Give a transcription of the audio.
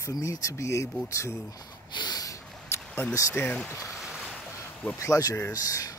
For me to be able to understand what pleasure is,